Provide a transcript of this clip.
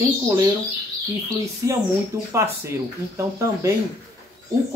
Tem coleiro que influencia muito o parceiro. Então também o